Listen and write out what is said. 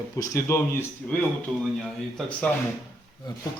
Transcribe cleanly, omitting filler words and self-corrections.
Послідовність виготовлення і так само по.